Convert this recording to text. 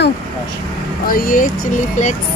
और ये chilli flakes.